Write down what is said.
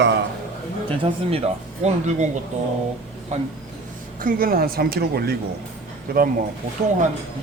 괜찮습니다. 오늘 들고 온 것도 한 큰 거는 한 3kg 걸리고, 그 다음 뭐 보통 한